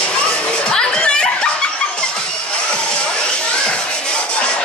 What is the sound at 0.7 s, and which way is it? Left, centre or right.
Snicker, left.